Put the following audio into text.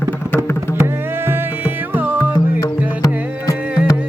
(no speech)